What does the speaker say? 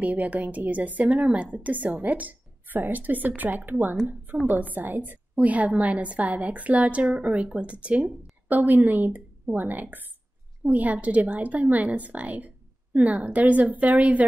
We are going to use a similar method to solve it. First, we subtract 1 from both sides. We have minus 5x larger or equal to 2, but we need 1x. We have to divide by minus 5. Now, there is a very, very